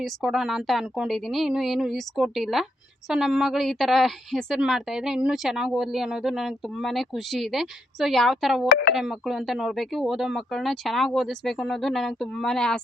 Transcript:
ಈಸ್ಕೊಡೋಣ ಅಂತ ಅಂದ್ಕೊಂಡಿದ್ದೀನಿ. ಇನ್ನೂ ಏನೂ ಈಸ್ಕೊಟ್ಟಿಲ್ಲ. ಸೊ ನಮ್ಮ ಮಗಳು ಈ ಥರ ಹೆಸರು ಮಾಡ್ತಾಯಿದ್ರೆ ಇನ್ನೂ ಚೆನ್ನಾಗಿ ಓದಲಿ ಅನ್ನೋದು ನನಗೆ ತುಂಬಾ ಖುಷಿ ಇದೆ. ಸೊ ಯಾವ ಥರ ಓದ್ತಾರೆ ಮಕ್ಕಳು ಅಂತ ನೋಡಬೇಕು. ಓದೋ ಮಕ್ಕಳನ್ನ ಚೆನ್ನಾಗಿ ಓದಿಸ್ಬೇಕು ಅನ್ನೋದು ನನಗೆ ತುಂಬಾ ಆಸೆ.